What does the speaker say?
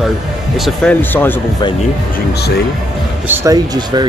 So it's a fairly sizable venue, as you can see. The stage is very